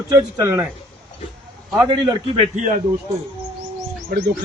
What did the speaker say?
چ چلنا ہے۔ آ جیہڑی لڑکی بیٹھی ہے دوستو، بڑے دکھ۔